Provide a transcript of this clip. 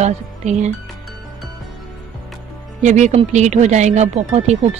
सकते हैं। जब ये कंप्लीट हो जाएगा बहुत ही खूबसूरत।